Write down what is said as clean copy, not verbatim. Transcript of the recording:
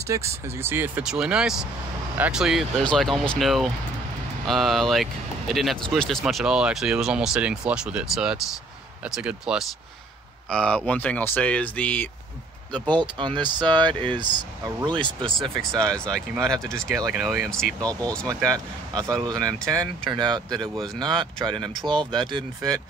Sticks, as you can see, it fits really nice. Actually, there's like almost no, like, it didn't have to squish this much at all. Actually, it was almost sitting flush with it, so that's a good plus. One thing I'll say is the bolt on this side is a really specific size. Like, you might have to just get like an OEM seatbelt bolt, something like that. I thought it was an M10, turned out that it was not. Tried an M12, that didn't fit.